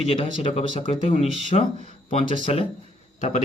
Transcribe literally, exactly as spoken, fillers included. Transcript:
যেটা হয় সেটা কবে স্বাক্ষরিত হয়? উনিশশো পঞ্চাশ সালে। তারপরে।